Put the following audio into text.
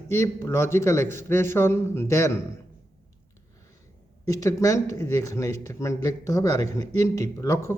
If logical expression then statement, যে এখানে statement লিখতে হবে, আর এখানে ইনটিপ লক্ষ্য।